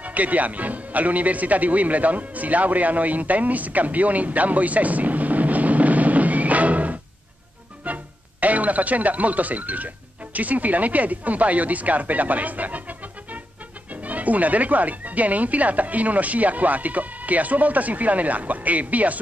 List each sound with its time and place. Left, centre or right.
0.0 s speech: right